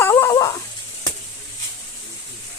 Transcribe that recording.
Awa, awa.